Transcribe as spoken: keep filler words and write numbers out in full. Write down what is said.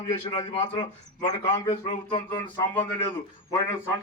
చేసిన అది మాత్రం మన కాంగ్రెస్ ప్రభుత్వంతో సంబంధం లేదు. పోయిన.